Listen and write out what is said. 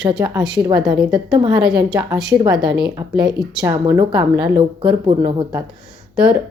आशीर्वादाने, दत्त महाराजांच्या आशीर्वादाने आपल्या इच्छा मनोकामना लवकर पूर्ण होतात. तर.